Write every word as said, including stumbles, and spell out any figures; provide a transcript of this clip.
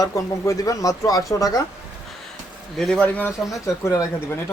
Confirm করে দিবেন, মাত্র আটশো টাকা। ডেলিভারি ম্যানের সামনে চেক করে রেখে দিবেন এটা।